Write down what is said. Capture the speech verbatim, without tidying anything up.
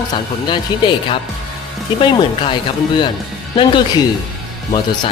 สรรค์ผลงานชิ้นเอกครับ ที่ไม่เหมือนใครครับเพื่อนๆ นั่นก็คือมอเตอร์ไซ